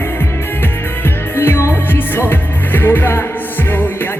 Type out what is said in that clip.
여기서 돌아서야.